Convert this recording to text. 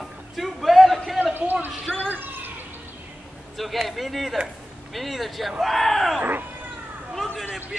Too bad I can't afford a shirt. It's okay, me neither. Me neither, Jim. Wow! Look at it.